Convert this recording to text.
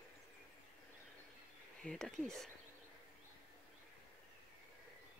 Here, duckies.